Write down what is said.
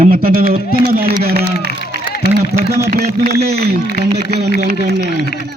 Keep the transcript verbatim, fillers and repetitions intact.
ನಮ್ಮ ತಂಡದ ಉತ್ತಮ ದಾಳಿಗಾರ ತನ್ನ ಪ್ರಥಮ ಪ್ರಯತ್ನದಲ್ಲಿ ತಂಡಕ್ಕೆ ಒಂದು ಅಂಕವನ್ನು.